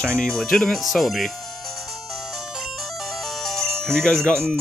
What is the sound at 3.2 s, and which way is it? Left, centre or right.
Music, centre.